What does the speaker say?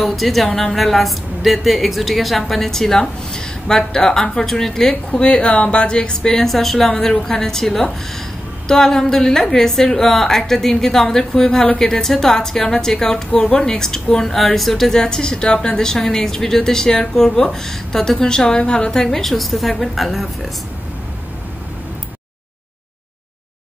উচিত। যেমন আমরা লাস্ট ডেতে এক্সোটিকা শ্যাম্পানে ছিলাম, বাট আনফর্চুনেটলি খুবই বাজে এক্সপিরিয়েন্স আসলে আমাদের ওখানে ছিল। তো আলহামদুলিল্লাহ গ্রেসের একটা দিন কিন্তু আমাদের খুবই ভালো কেটেছে। তো আজকে আমরা চেক আউট করব, নেক্সট কোন রিসোর্টে যাচ্ছি সেটা আপনাদের সঙ্গে নেক্সট ভিডিওতে শেয়ার করব। ততক্ষণ সবাই ভালো থাকবেন, সুস্থ থাকবেন। আল্লাহ হাফেজ।